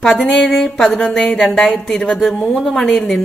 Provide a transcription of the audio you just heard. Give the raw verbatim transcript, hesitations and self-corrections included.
പതിനേഴ് പതിനൊന്ന് രണ്ടായിരത്തി ഇരുപത് മൂന്ന് മണിയിൽ നിന്ന്.